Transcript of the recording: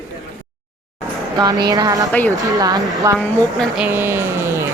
ตอนนี้นะคะเราก็อยู่ที่ร้านวังมุกนั่นเอง